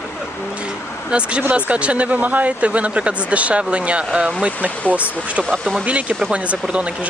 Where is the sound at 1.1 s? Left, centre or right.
Right.